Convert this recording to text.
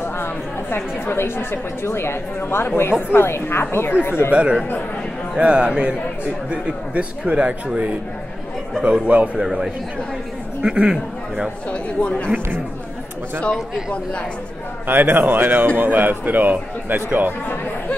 Affect his relationship with Juliet, who in a lot of ways is probably happier. Hopefully for the better. Yeah, I mean, this could actually bode well for their relationship. You know? So it won't last. What's that? So it won't last. I know, it won't last at all. Nice call.